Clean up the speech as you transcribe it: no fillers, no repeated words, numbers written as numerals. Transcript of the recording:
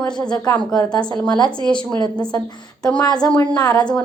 वर्ष जर काम करत असेल, मलाच यश मिळत नसेल, तर माझं मन नाराज होणार.